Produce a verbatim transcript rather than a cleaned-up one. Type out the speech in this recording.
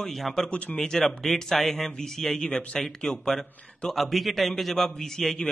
यहाँ पर कुछ मेजर अपडेट्स आए हैं वीसीआई की वेबसाइट के ऊपर। तो अभी के टाइम पे जब आप वीसीआई की।